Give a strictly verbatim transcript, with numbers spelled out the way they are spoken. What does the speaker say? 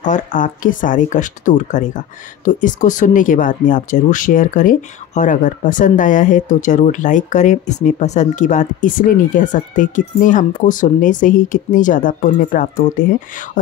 और आपके सारे कष्ट दूर करेगा। तो इसको सुनने के बाद में आप ज़रूर शेयर करें और अगर पसंद आया है तो ज़रूर लाइक करें। इसमें पसंद की बात इसलिए नहीं कह सकते, कितने हमको सुनने से ही कितने ज़्यादा पुण्य प्राप्त होते हैं। और।